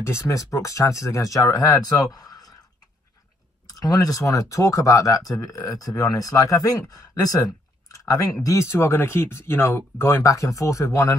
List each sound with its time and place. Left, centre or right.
0.0 s speech: left
3.6 s speech: left
8.5 s speech: left